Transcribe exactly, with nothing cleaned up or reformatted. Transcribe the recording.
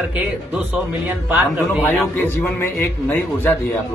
करके दो सौ मिलियन पार कर हम दोनों भाइयों के जीवन में एक नई ऊर्जा दी है आप।